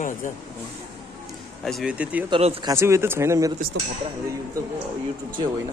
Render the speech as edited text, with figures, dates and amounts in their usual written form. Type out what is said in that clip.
आइसक्यो, त्यति हो। तर खासै उयो त छैन मेरो त्यस्तो खतरा खालको युट्युब चाहिँ होइन।